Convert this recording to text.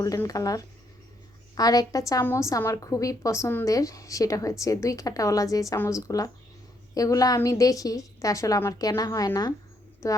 Golden colour. আর একটা চামচ আমার খুবই পছন্দের, সেটা হচ্ছে দুই কাটাওয়ালা যে চামচগুলা, এগুলা আমি দেখি তা আসলে আমার কেনা হয় না। তো।